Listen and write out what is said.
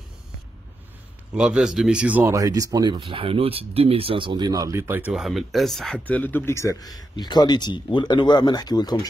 La veste demi-saison راهي disponible في الحانوت 2500 دينار، les tailles تاعها من ال S حتى لل double XL. ال qualité والانواع ما نحكي لكمش.